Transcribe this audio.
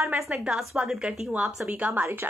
मैं स्निग्धा स्वागत करती हूँ आप सभी का हमारे चैनल।